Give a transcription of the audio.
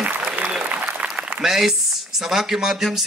मैं इस सभा के माध्यम से।